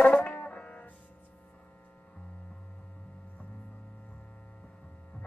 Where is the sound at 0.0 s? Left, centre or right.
Left.